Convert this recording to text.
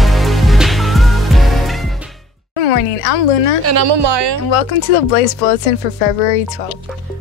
Good morning, I'm Luna. And I'm Amaya. And welcome to the Blaze Bulletin for February 12th.